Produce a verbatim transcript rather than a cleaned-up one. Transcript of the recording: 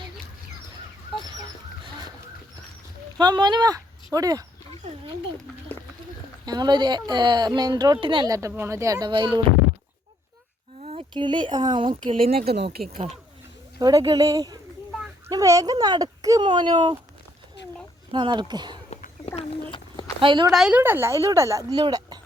ആ മോന് വാ, ഓടി വാ. ഞങ്ങളൊരു മെയിൻ റോട്ടിനല്ല കേട്ടോ പോണത്, ഒരു ഇടവയിലൂടെ പോണം. ആ കിളി, ആ അവൻ കിളിനൊക്കെ നോക്കിക്കാം. എവിടെ കിളി? നീ വേഗം നടക്ക് മോനോ. ആ നടക്ക്. അതിലൂടെ, അതിലൂടെ അല്ല, അതിലൂടെ അല്ല, ഇതിലൂടെ.